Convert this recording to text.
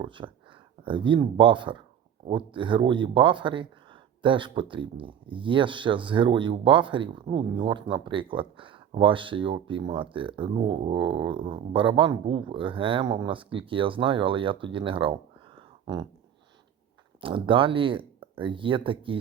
Він бафер. От герої-бафери теж потрібні. Є ще з героїв-баферів, ну, Ньорд, наприклад, важче його піймати. Ну, Барабан був ГМом, наскільки я знаю, але я тоді не грав. Далі є такий.